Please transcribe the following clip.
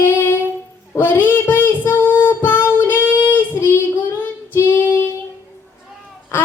वरी बैसवू पाऊले श्री गुरूंची.